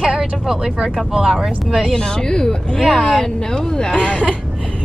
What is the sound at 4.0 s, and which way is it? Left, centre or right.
Speech, left.